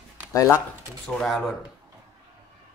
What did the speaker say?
Tay lắc cũng Sora luôn.